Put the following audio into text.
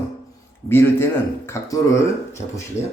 밀을 때는 각도를, 자, 보실래요?